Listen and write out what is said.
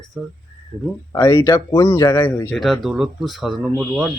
করুন। আর এইটা কোন জায়গায় হয়েছে? এটা দৌলতপুর 7 নম্বর ওয়ার্ড।